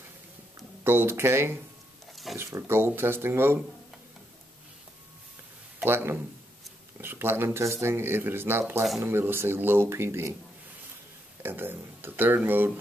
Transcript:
Gold K is for gold testing mode. Platinum is for platinum testing. If it is not platinum, it'll say low PD. And then the third mode,